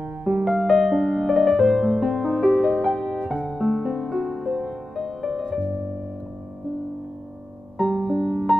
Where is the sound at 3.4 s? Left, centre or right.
Centre.